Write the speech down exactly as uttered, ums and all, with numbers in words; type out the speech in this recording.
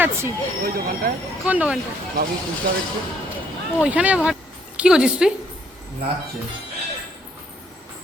যাচ্ছি। ওই দোকানটায়। কোন দোকানটা? বাবু ফুচকা দেখছে। ও, ওইখানে। কি করছিস তুই? নাচছে।